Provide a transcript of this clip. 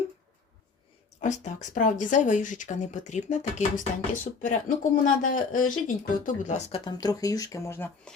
Ось так, справді, зайва юшечка не потрібна, такий густенький суп пюре. Ну, кому треба жиденького, то, будь ласка, там трохи юшки можна.